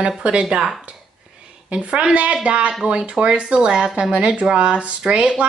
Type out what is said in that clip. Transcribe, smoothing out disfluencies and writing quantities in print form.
I'm going to put a dot. And from that dot going towards the left, I'm going to draw a straight